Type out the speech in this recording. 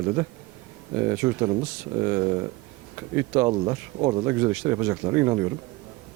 De çocuklarımız iddialılar. Orada da güzel işler yapacaklarına inanıyorum.